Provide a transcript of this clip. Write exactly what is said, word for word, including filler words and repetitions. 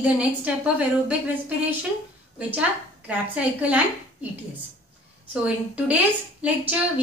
The next step of aerobic respiration, which are Krebs cycle and E T S. So in today's lecture, we